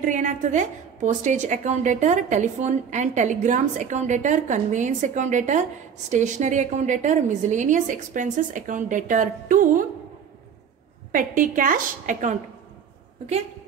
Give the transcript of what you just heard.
ಏನಾಗ್ತದೆ? Postage account debtor, telephone and telegrams account debtor, conveyance account debtor, stationery account debtor, miscellaneous expenses account debtor to petty cash account. Okay.